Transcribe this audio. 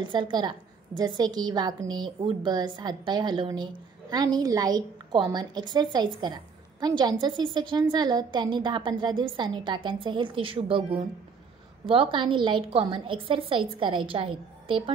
हालचाल करा, जसे की वाकणे, उठबस, हातपाय हलवणे आणि light common exercise करा. पण ज्यांचं C-सेक्शन झालं त्यांनी 10-15 दिवसांनी टाक्यांचे हेल्थ इश्यू बघून वॉक आणि light common exercise करायचे आहेत, ते पण.